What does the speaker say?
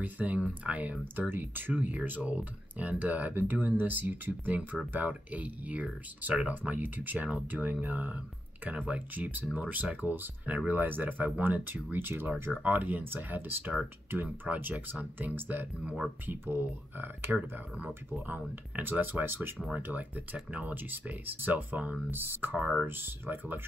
Everything. I am 32 years old, and I've been doing this YouTube thing for about 8 years. Started off my YouTube channel doing kind of like Jeeps and motorcycles, and I realized that if I wanted to reach a larger audience, I had to start doing projects on things that more people cared about or more people owned. And so that's why I switched more into like the technology space, cell phones, cars, like electric